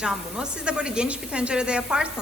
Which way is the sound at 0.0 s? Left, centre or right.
Centre.